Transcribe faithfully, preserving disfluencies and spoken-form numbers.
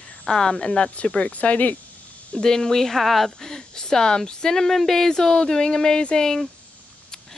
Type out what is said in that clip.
Um, and that's super exciting. Then we have some cinnamon basil doing amazing.